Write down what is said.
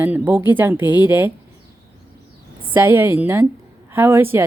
모기장 베일에 쌓여있는 하월시아